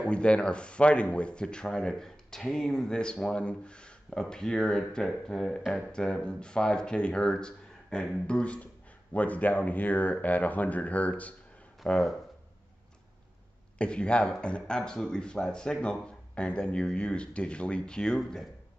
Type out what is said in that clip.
We then are fighting with to try to tame this one up here at 5K hertz and boost what's down here at 100 hertz. If you have an absolutely flat signal and then you use digital EQ that